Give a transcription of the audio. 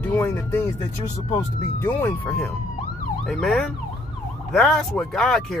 Doing the things that you're supposed to be doing for him. Amen? That's what God cares.